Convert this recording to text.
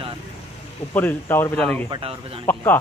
ऊपर टावर पे जाने की? ऊपर टावर पे जाने। पक्का?